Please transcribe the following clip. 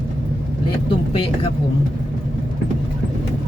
เละตุ้มเป๊ะครับผม